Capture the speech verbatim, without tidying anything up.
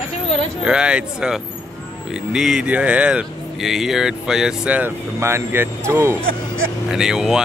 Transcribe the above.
Right, so we need your help. You hear it for yourself. The man get two. And he want.